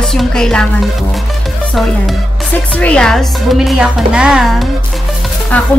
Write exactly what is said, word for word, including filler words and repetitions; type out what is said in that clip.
Yung kailangan ko. So, yan. six riyals, bumili ako ng, uh,